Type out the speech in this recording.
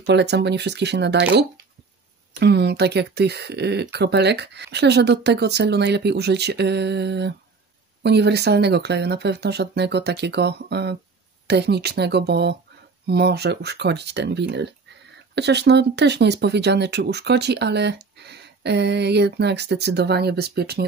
Polecam, bo nie wszystkie się nadają. Tak jak tych kropelek. Myślę, że do tego celu najlepiej użyć uniwersalnego kleju. Na pewno żadnego takiego technicznego, bo może uszkodzić ten winyl. Chociaż no, też nie jest powiedziane, czy uszkodzi, ale jednak zdecydowanie bezpiecznie.